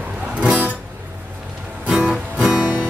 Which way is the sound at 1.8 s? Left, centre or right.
Right.